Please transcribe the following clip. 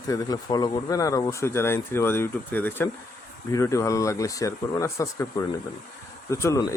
থেকে দেখলে ফলো করবেন, আর অবশ্যই যারা N3 বাজার ইউটিউব থেকে দেখছেন, ভিডিওটি ভালো লাগলে শেয়ার করবেন আর সাবস্ক্রাইব করে নেবেন। তো চলুন।